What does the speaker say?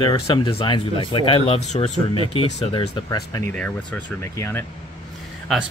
There were some designs we like. Like I love Sorcerer Mickey, so there's the press penny there with Sorcerer Mickey on it.